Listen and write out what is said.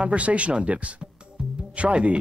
Conversation on Dix. Try these.